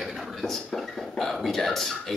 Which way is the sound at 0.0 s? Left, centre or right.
Centre.